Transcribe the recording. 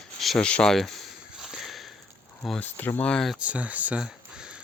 Шершаві. Ось тримаються все.